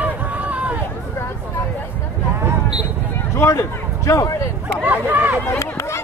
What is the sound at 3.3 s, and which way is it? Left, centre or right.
Speech, left.